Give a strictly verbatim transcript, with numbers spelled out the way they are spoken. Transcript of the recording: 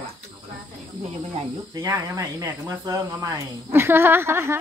อีแม่ยังไม่ใหญ่อยู่ จะย่างยังไงอีแม่ก็เมื่อเซิงเอาใหม่